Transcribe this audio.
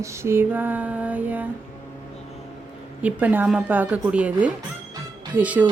சிவாய. இப்போ நாம் பார்க்கக்கூடியது திரிசூர்.